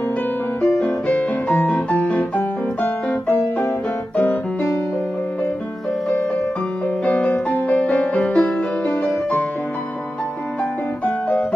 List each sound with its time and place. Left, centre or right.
0.7 s music: centre
2.8 s piano: left
7.1 s music: left